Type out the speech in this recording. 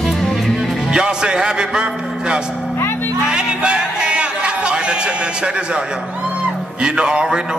Y'all say happy birthday, Justin. Happy birthday. All right, now check this out, y'all. You know, I already know.